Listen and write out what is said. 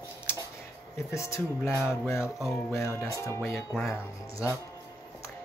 If it's too loud, well, oh well, that's the way it grounds up.